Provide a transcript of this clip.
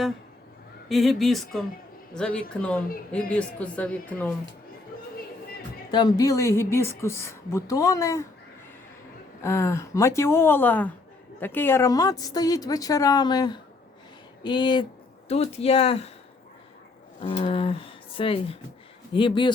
І гібіском за вікном. Гібіскус за вікном. Там білий гібіскус бутони, матіола. Такий аромат стоїть вечорами. І тут я цей гібіскус.